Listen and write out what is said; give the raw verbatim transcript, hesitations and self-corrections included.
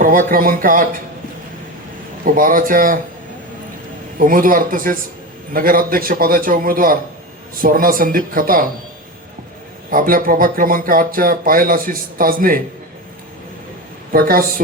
प्रभाग क्रमांक आठ व बाराच्या उमेदवार तसेच नगराध्यक्षपदाच्या उमेदवार स्वर्णा संदीप खताळ, आपल्या प्रभाग क्रमांक आठच्या पायल आशिष ताजने, प्रकाश.